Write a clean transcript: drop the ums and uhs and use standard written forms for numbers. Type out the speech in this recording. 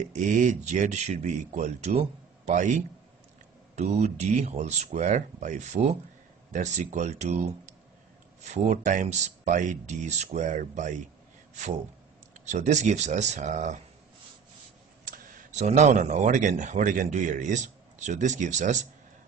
AZ should be equal to pi 2d whole square by 4, that's equal to 4 times pi d square by 4. So this gives us so now what I can do here is, so this gives us